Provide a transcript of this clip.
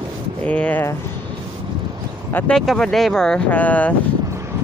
Yeah. I think of a neighbor.